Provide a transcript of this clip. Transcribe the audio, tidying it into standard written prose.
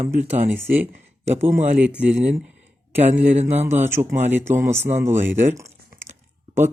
Bir tanesi yapı maliyetlerinin kendilerinden daha çok maliyetli olmasından dolayıdır.